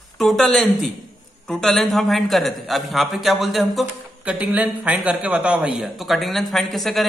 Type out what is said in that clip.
Total length थी, total length हम find कर रहे थे। अब यहाँ पे क्या बोलते हैं हमको, cutting length find करके बताओ भैया। तो cutting length find कैसे करें?